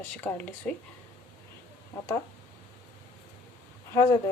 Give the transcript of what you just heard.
अशी काढली सुई. आता हा जो.